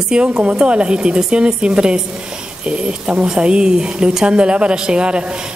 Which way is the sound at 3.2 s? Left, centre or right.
Centre.